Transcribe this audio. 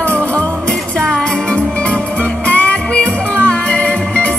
Hold me tight, and we'll climb.